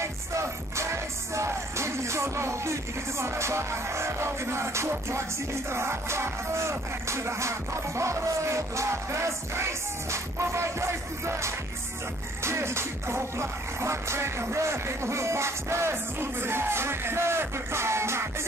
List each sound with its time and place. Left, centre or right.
0.0 s music: right